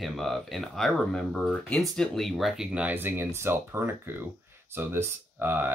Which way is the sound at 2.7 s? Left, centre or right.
Right.